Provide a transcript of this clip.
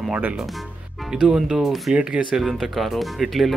Model. ಇದು ಒಂದು ಫಿಯೇಟ್ಗೆ ಸೇರಿದಂಥ car. ಇಟ್ಲಿಯಲ್ಲಿ.